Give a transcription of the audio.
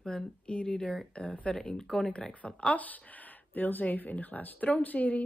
Mijn e-reader verder in Koninkrijk van As. Deel 7 in de Glazen Troon serie.